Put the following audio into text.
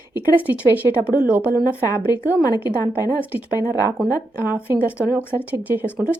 ఇక్కడ స్టిచ్ వేసేటప్పుడు లోపల ఉన్న ఫ్యాబ్రిక్ మనకి దానిపైన స్టిచ్ పైన రాకుండా ఫింగర్స్తోనే ఒకసారి చెక్ చేసేసుకుంటూ.